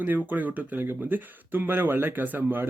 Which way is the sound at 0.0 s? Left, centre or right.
Right.